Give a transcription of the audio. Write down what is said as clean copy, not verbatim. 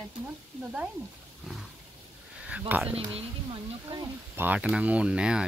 නැතුනොත් නොදායිමු. බස නෙමෙයි ඉතින් මඤ්ඤොක්කනේ. පාට නම් ඕනේ නෑ.